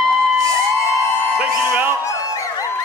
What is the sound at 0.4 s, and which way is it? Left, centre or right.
Music, right.